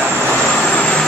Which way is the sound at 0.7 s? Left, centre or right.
Left.